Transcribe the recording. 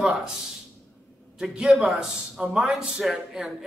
Us a mindset and